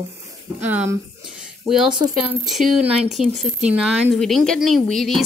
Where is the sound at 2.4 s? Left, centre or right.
Centre.